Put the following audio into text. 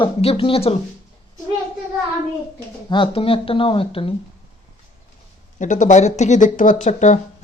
Gift নিয়ে চলো। হ্যাঁ, তুমি একটা নাও, আমি একটা নিই। এটা তো বাইরের থেকেই দেখতে পাচ্ছ একটা।